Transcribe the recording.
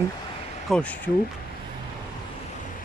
Kościół.